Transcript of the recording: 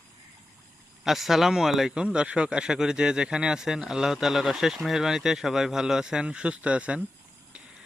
আসসালামু আলাইকুম দর্শক, আশা করি যে যেখানে আছেন আল্লাহ তাআলার অশেষ মেহেরবানিতে সবাই ভালো আছেন, সুস্থ আছেন।